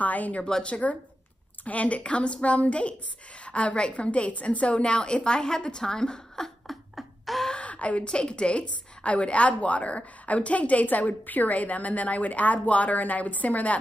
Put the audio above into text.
High in your blood sugar. And it comes from dates, right from dates. And so now if I had the time, I would take dates, I would add water, I would take dates, I would puree them, and then I would add water and I would simmer that.